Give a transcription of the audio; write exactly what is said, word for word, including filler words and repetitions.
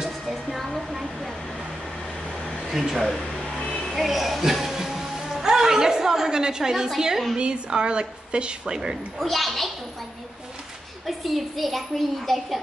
This does not look like jelly. You can try it. All right, next of all, we're gonna try these here. And these are like fish flavored. Oh yeah, I like those like those. Let's see if they really like them.